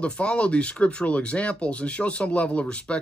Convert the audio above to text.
To follow these scriptural examples and show some level of respect.